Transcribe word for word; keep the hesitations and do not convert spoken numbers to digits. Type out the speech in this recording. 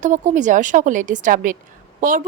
অথবা কমে যাওয়ার সকল লেটেস্ট আপডেট। পরবর্তী।